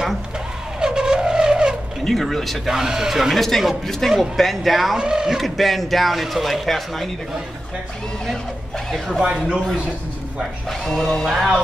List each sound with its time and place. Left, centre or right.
0.7 s vehicle: centre
2.0 s speech: centre
4.9 s speech: centre
8.3 s speech: centre
9.2 s speech: centre
10.7 s speech: centre